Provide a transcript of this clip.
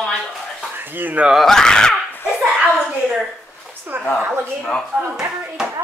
My gosh. You know. It's an alligator. It's not an alligator. No. We never ate.